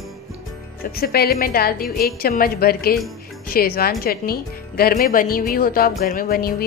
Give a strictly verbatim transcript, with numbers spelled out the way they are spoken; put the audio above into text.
सबसे पहले मैं डाल दी हूँ एक चम्मच भर के शेजवान चटनी। घर में बनी हुई हो तो आप घर में बनी हुई।